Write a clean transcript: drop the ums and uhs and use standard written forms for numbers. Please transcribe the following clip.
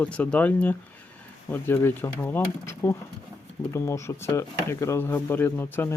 Це дальнє. От я витягнув лампочку, бо думав, що це якраз габаритно. Це не.